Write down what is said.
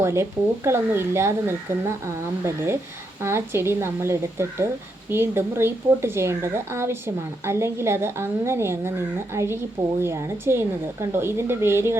പോലെ പൂക്കളൊന്നും ഇല്ലാതെ നിൽക്കുന്ന ആമ്പൽ, ആ ചെടി നമ്മളെടുത്തിട്ട് വീണ്ടും റീപോർട്ട് ചെയ്യേണ്ടത് ആവശ്യമാണ്. അല്ലെങ്കിൽ അത് അങ്ങനെ അങ്ങ് നിന്ന് അഴുകി പോവുകയാണ് ചെയ്യുന്നത്. കണ്ടോ, ഇതിന്റെ വേരുകൾ.